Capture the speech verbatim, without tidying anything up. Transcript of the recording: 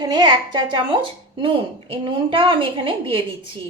এখানে এক চা চামচ নুন, এই নুনটাও আমি এখানে দিয়ে দিচ্ছি।